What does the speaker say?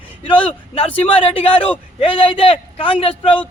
ఈరోజు నరసింహారెడ్డి గారు ఏదైతే కాంగ్రెస్ ప్రభుత్వం.